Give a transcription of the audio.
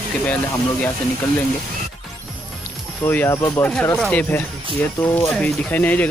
उसके पहले हम लोग यहाँ से निकल लेंगे। तो यहाँ पर बहुत सारा स्टेप है, ये तो अभी दिखाई नहीं देगा।